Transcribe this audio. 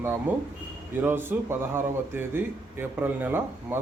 ఈరోజు 16వ తేదీ ఏప్రిల్ నెల.